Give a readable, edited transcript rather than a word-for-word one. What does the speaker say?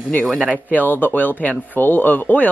New, and then I fill the oil pan full of oil.